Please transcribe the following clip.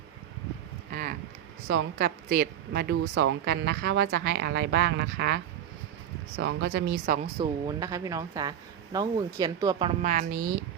2กับ7มาดู2กันนะคะ ว่าจะให้อะไรบ้างนะคะ2ก็จะมี20นะคะ พี่น้องจ๋าน้องหุ่นเขียนตัวประมาณนี้